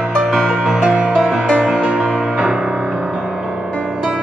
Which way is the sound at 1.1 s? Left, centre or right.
Centre.